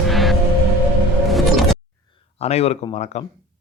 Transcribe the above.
அனைவருக்கும் வணக்கம்.